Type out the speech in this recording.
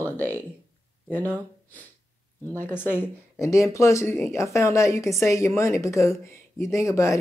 Holiday, you know. And like I say, and then plus I found out you can save your money because you think about it.